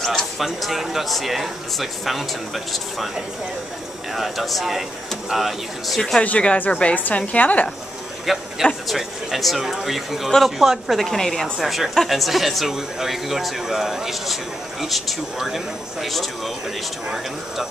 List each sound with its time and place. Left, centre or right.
0.0 s speech: centre
6.2 s a woman's voice: left
8.3 s speech: centre